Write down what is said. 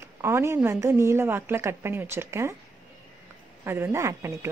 Onion வந்து நீல வாக்கில் கட் பண்ணி வச்சுருக்கேன், அது வந்து ஆட் பண்ணிக்கலாம்.